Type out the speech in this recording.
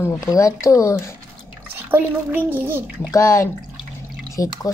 Berapa ratus? Seekor RM50 kan? Bukan. Seekor.